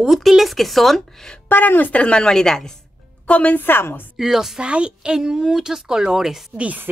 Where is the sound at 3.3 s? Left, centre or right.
Left.